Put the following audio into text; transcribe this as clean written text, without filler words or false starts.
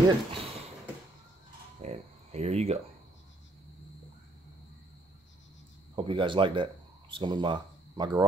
It. And here you go. Hope you guys like that. It's gonna be my garage.